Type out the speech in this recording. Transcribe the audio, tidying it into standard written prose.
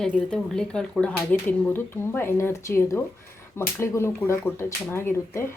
ಆಗಿರುತ್ತೆ. ಹುರುಳಿಕಾಳು ಕೂಡ ಹಾಗೆ ತಿನ್ಬೋದು, ತುಂಬ ಎನರ್ಜಿ ಅದು. ಮಕ್ಕಳಿಗೂ ಕೂಡ ಕೊಟ್ಟರೆ ಚೆನ್ನಾಗಿರುತ್ತೆ.